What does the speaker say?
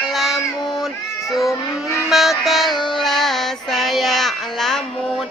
Summa kalla saya'lamun.